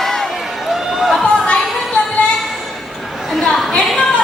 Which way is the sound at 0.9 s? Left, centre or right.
Centre.